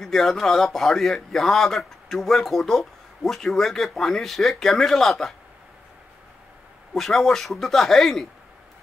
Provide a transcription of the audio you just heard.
देहरादून आधा पहाड़ी है, यहाँ अगर ट्यूबवेल खोदो उस ट्यूबवेल के पानी से केमिकल आता है, उसमें वो शुद्धता है ही नहीं।